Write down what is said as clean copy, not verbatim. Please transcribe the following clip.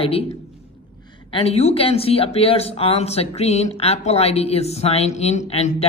ID, and you can see appears on screen Apple ID is signed in and.